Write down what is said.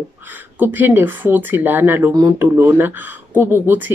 Kuphinde futhi lana lo muntu lona kube ukuthi.